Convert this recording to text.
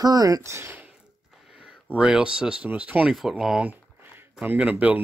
Current rail system is 20 foot long. I'm going to build